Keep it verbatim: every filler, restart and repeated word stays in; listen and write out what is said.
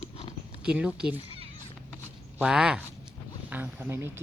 กินลูกกิน ว้า อ้าวทำไมไม่กิน